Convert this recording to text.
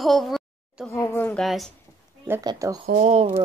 Whole room, the whole room, guys. Look at the whole room.